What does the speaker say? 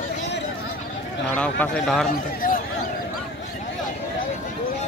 ᱞᱟᱲᱟᱣ ᱚᱠᱟ ᱥᱮᱫ ᱰᱟᱦᱟᱨ ᱱᱚᱛᱮ।